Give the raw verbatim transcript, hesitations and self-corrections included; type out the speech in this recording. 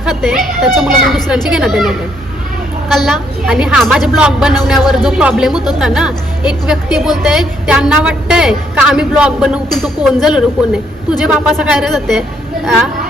खाते, त्याच्यामुळे मग दुसऱ्यांची घेणं देणं नाही कल्ला. आणि हा माझ्या ब्लॉग बनवण्यावर जो प्रॉब्लेम होत होता ना, एक व्यक्ती बोलते, त्यांना वाटतंय का आम्ही ब्लॉग बनवतो तो कोण झालो रे कोण नाही. तुझ्या बापाचा काय रे जाते? आ?